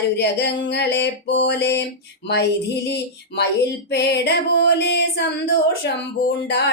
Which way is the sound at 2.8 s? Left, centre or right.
Left.